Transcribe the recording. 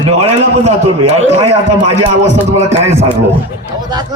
डोळ्याला पण जातो मी. अरे काय आता माझी अवस्था तुम्हाला काय सांगू.